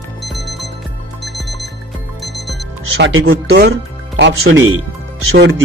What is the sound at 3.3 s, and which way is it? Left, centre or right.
Speech, right.